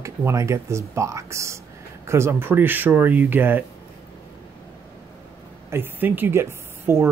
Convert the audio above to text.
When I get this box, because I'm pretty sure you get, I think you get 4